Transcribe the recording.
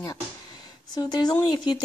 Up. So there's only a few